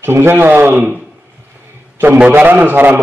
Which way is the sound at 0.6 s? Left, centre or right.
Right.